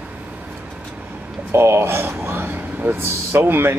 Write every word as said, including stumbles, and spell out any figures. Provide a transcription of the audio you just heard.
Oh, it's so many.